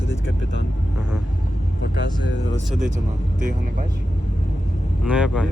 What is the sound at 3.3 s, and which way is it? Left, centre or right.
Speech, right.